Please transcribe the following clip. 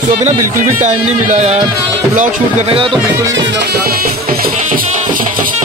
तो अभी ना बिल्कुल भी टाइम नहीं मिला यार ब्लॉग शूट करने का, तो बिल्कुल भी नहीं मिला।